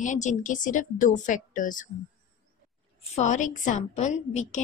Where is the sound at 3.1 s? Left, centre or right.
Left.